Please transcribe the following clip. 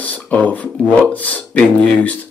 Of what's being used.